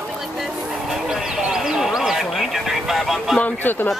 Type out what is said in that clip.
Mom's with them up.